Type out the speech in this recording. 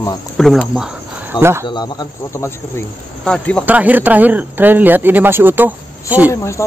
Belum lama. Kalau sudah lama kan otomatis kering. Tadi waktu terakhir lihat ini masih utuh. Sore, Mas.